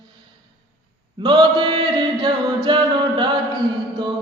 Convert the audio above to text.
নদীর ঢেউ যেন ডাকি।